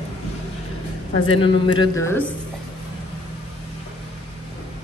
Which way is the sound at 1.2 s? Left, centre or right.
Centre.